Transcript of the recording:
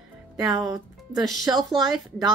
Now, the shelf life, not